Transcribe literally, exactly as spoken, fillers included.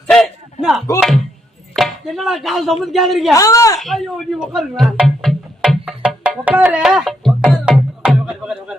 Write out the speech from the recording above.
என்ன? என்னடா கால் சம்மந்து கேக்குறீங்க? ஆமா. ஐயோ, நீ உட்காருங்க, உட்காரு. உட்காரு, உட்காரு, உட்காரு, உட்காரு.